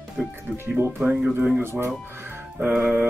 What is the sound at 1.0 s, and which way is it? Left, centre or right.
Speech, right.